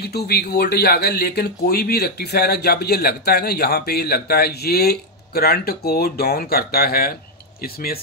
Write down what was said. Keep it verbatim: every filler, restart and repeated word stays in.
To week voltage आ गया, लेकिन कोई भी रेक्टिफायर है जब ये लगता है ना, यहाँ पे ये लगता है, ये करंट को डाउन करता है इसमें।